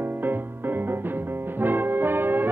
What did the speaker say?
(no speech)